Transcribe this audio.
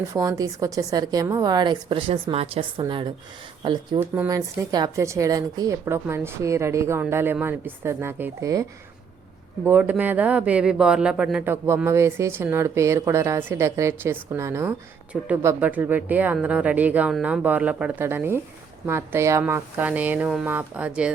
Phone తీసుకొచ్చేసరికి ఏమో వాడు expressions మార్చేస్తున్నాడు. వాళ్ళ క్యూట్ మూమెంట్స్ని క్యాప్చర్ చేయడానికి ఎప్పుడో ఒక మనిషి రెడీగా ఉండాలేమో అనిపిస్తుంది నాకైతే. బోర్డు మీద బేబీ బోర్లా పడినట్టు ఒక బొమ్మ వేసి చిన్నోడి పేరు కూడా రాసి డెకరేట్ చేసుకున్నాను. చుట్టూ బొబ్బట్లు పెట్టి అందరం రెడీగా ఉన్నాం బోర్లా పడతాడని. మా అత్తయ్య, మా అక్క, నేను, మా.